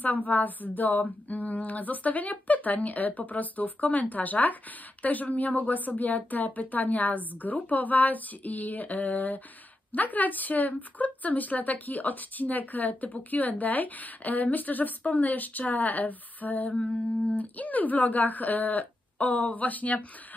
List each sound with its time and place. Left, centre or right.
0.0 s a woman's voice: left